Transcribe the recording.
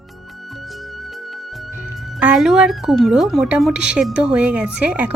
আলু আর কুমড়ো মোটামুটি সেদ্ধ হয়ে গেছে। এখন।